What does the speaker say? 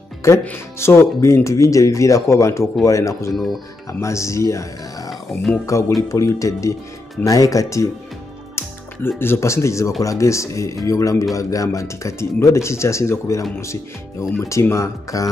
Okay? So bintu bingi ebiviirako abantu okulwala ennaku zino, amazzi, omukka oguli polluted. Naye kati ezo percentage zebakolaga ebyobulamu byebagamba nti kati ndwadde ki kyasinze okubeera mu nsi? Omutima.